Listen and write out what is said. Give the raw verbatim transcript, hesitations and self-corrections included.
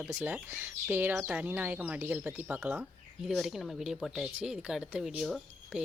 சிலபஸில் பேரா தனிநாயகம் அடிகள் பற்றி பார்க்கலாம். இது வரைக்கும் நம்ம வீடியோ போட்டாச்சு. இதுக்கு அடுத்த வீடியோ.